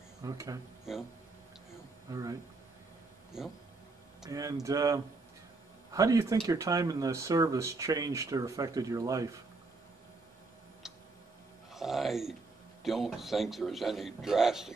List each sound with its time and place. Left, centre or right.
0.2 s speech: centre
0.9 s a man's voice: centre
2.1 s speech: centre
3.3 s a man's voice: centre
4.3 s speech: centre
10.8 s tick-tock: centre
11.7 s a man's voice: centre